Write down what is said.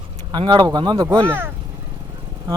ಹಂಗೆ ಆಡ್ಬೇಕು ಅನ್ನೋದು ಗೋಲಿ.